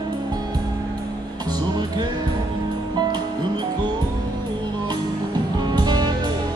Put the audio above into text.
Zónger kleer, um de kool.